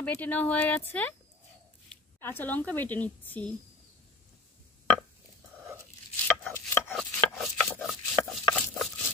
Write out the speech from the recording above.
বেটে নেওয়া হয়ে গেছে, কাঁচা লঙ্কা বেটে নিচ্ছি।